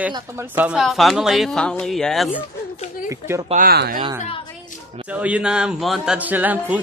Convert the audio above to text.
Family, family, yes. Picture pa, ayan. So, yun na, montage na lang po.